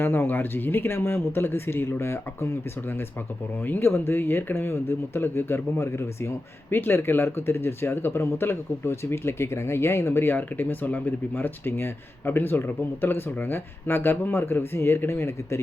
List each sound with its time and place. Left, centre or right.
0.0 s speech: left
3.7 s speech: left